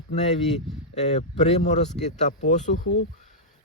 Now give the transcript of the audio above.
Липневі приморозки та посуху.